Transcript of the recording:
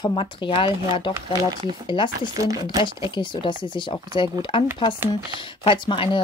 Vom Material her doch relativ elastisch sind und rechteckig, sodass sie sich auch sehr gut anpassen. Falls mal eine